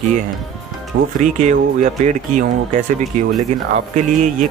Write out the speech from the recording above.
किए हैं, वो फ्री के हो या पेड किए हो, वो कैसे भी किए हो, लेकिन आपके लिए ये।